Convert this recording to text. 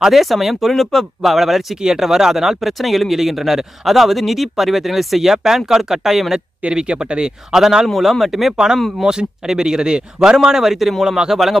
அதே சமயம் தொழில்நுட்ப வளர்ச்சிக்கு ஏற்றவாறு அதனால் பிரச்சனைகளும் எழுகின்றனர். அதாவது நிதி பரிவர்த்தனைகள் செய்ய பேன் கார்டு கட்டாயம் என தெரிவிக்கப்பட்டது. அதனால் மூலம் மட்டுமே பணம் மோசடி நடைபெறுகிறது. வருமான வரித்துறை மூலமாக வழங்க.